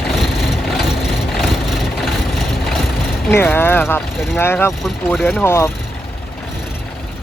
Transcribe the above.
เนี่ยครับเป็นไงครับ คุณปู่เดินหอบ